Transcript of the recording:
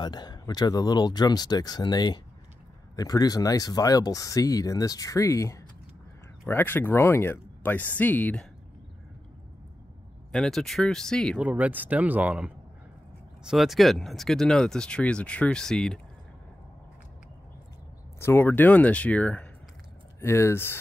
Which are the little drumsticks, and they produce a nice viable seed. And this tree, we're actually growing it by seed, and it's a true seed, little red stems on them. So that's good. It's good to know that this tree is a true seed. So what we're doing this year is